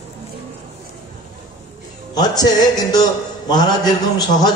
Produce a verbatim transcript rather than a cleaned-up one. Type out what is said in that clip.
হচ্ছে, কিন্তু মহারাজ যেরকম সহজ।